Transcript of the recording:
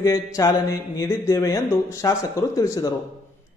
ಚಾಲನೆ ನೀಡಿದ್ದೇವೆ ಎಂದು ಶಾಸಕರು ತಿಳಿಸಿದರು.